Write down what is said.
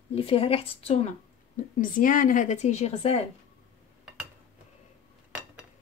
اللي فيها ريحه الثومه مزيان، هذا تيجي غزال.